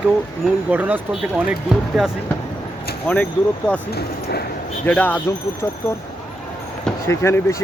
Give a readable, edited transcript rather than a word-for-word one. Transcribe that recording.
তো মূল ঘটনাস্থল থেকে অনেক দূরত্বে আছি, অনেক দূরত্ব আছি, যেটা আজমপুর চত্বর, সেখানে বেশি।